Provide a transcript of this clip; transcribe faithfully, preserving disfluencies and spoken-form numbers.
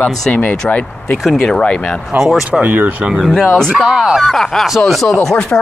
About the same age, right? They couldn't get it right, man. Horsepower. I'm twenty years younger than No, you. stop. so, so the horsepower.